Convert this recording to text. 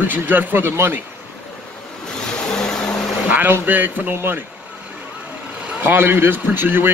Preaching just for the money. I don't beg for no money. Hallelujah. This preacher, you ain't.